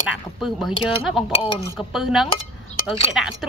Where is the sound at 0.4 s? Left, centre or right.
Centre.